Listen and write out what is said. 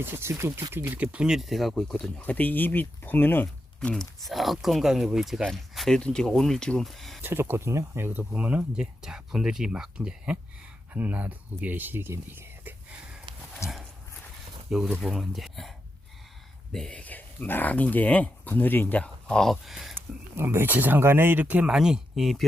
쭉쭉쭉쭉 이렇게 분열이 돼가고 있거든요. 근데 잎이 보면은 썩 건강해 보이지가 않아요. 여기도 제가 오늘 지금 쳐줬거든요. 여기도 보면은 이제 자, 분열이 막 이제 하나, 두 개, 세 개, 네 개 이렇게. 여기도 보면 이제 네 개 막 이제 분열이 이제 며칠 잠간에 이렇게 많이.